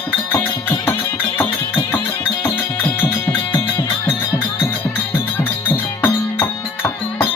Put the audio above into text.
(no speech)